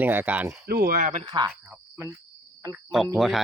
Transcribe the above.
ยังไงอาการ รู้ว่ามันขาดครับ มัน ออกหัวท้าย